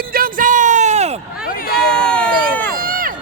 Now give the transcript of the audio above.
김정상!